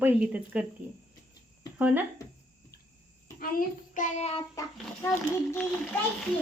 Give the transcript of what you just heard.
पहिलीतच करते, हो ना? अनुष्का आता गेली काय?